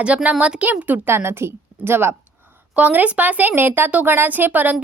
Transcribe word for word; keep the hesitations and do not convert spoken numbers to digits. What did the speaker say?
ભાજપના મત કેમ તૂટતા નથી? જવાબ: કોંગ્રેસ પાસે નેતા તો ઘણા છે, પરંતુ.